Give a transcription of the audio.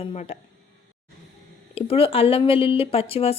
అనమాట. ఇప్పుడు అల్లం వెల్లుల్లి పచ్చివాసన.